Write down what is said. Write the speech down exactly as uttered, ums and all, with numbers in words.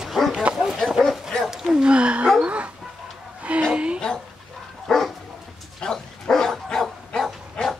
Well, hey.